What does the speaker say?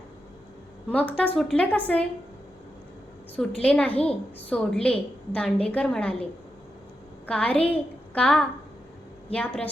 मग ता सुटले कसे? सुटले नाही, सोडले, दांडेकर म्हणाले. का रे, का? या.